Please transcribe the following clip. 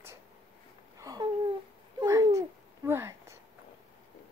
What? What?